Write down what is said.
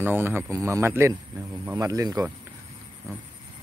น้องนะครับ ผมมามัดเล่นนะครับผมมามัดเล่นก่อน